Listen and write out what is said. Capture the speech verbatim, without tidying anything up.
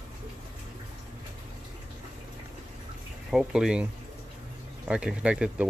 Hopefully I can connect it to the